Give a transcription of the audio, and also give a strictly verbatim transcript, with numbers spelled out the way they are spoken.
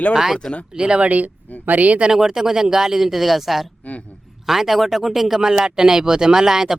నిలబడి కొడుతున్నా? నిలబడి. మరి ఈతన కొడితే కొంచెం గాలి తింటది కదా సార్. ఆయన కొట్టకుంటే ఇంకా మళ్ళీ అట్టనే అయిపోతుంది. మళ్ళీ ఆయన.